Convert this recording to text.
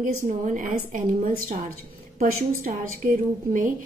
Is known as animal starch. पशु starch के रूप में।